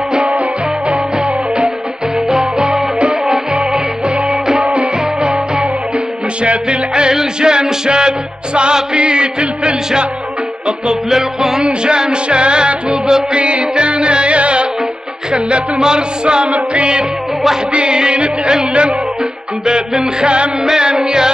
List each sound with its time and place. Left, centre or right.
0.1 s music: centre
2.2 s music: centre
10.9 s music: centre
16.5 s music: right